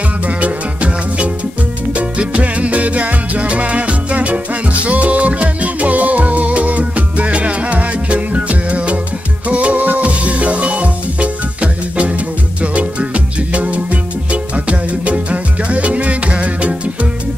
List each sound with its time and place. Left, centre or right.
0.4 s music: right